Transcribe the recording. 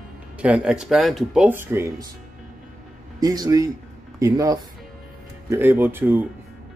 Can expand to both screens easily enough. You're able to